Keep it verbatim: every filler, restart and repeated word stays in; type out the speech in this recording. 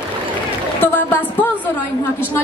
Továbbá szponzorainknak is.